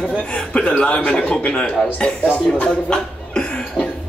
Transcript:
Put the lime in the coconut. That's the Metallica fan?